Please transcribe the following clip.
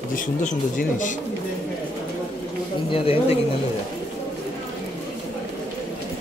যে সুন্দর সুন্দর জিনিস ইন্ডিয়ান এখান থেকে কিনে যায়।